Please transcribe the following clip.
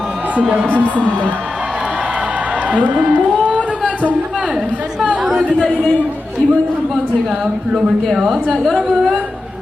소개하고 싶습니다. 여러분 모두가 정말 한마음으로 기다리는 이분 한번 제가 불러볼게요. 자, 여러분.